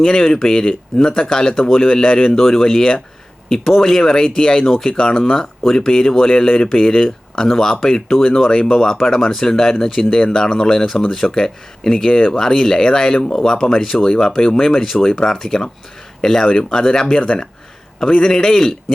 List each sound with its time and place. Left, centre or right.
0.0 s speech: centre
4.9 s speech: centre